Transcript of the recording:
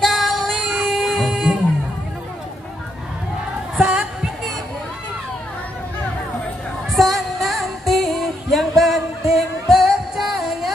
Kali. Saat ini, nanti, yang penting percaya.